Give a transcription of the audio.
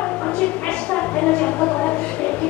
आमची extra energy आमकां थोडे.